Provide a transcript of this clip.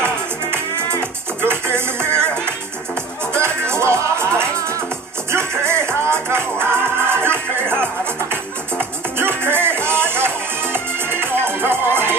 Look in the mirror, there you are. You can't hide, no. You can't hide. You can't hide, no. No, no.